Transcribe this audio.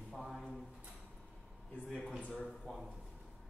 Define, is there a conserved quantity?